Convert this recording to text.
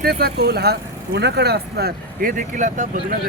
जनतेचा कौल हा कोणाकडे असणार हे देखील आता बघणं.